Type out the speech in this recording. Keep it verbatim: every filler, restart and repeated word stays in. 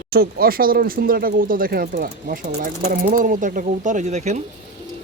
দর্শক, অসাধারণ সুন্দর একটা কবুতর দেখেন আপনারা, মাশাআল্লাহ, একবারে মনের মতো একটা কবুতর। এই যে দেখেন।